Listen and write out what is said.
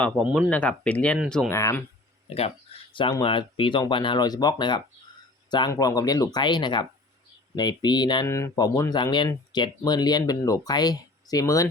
พ่อหมุนนะครับเป็นเหรียญทรงอามนะครับสร้างเมื่อปี2516นะครับ สร้างพร้อมกับเหรียญรูปไข่นะครับ ในปีนั้นพ่อหมุนสร้างเหรียญ70,000เหรียญเป็นรูปไข่40,000